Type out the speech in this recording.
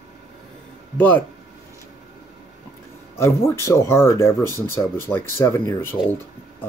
But I've worked so hard ever since I was like 7 years old.